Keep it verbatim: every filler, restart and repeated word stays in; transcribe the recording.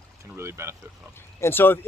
can really benefit from. And so if,